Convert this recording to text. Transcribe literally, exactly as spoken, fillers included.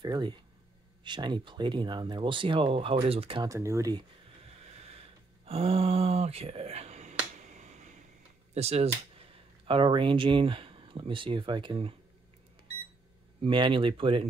Fairly shiny plating on there. We'll see how, how it is with continuity. Okay. This is auto ranging. Let me see if I can manually put it in.